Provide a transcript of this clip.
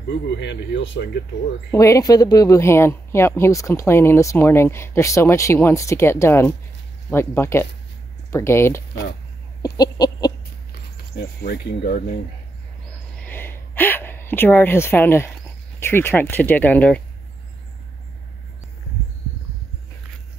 Boo-boo hand to heal so I can get to work. Waiting for the boo-boo hand. Yep, he was complaining this morning. There's so much he wants to get done. Like bucket brigade. Oh. Yeah, raking, gardening. Gerard has found a tree trunk to dig under.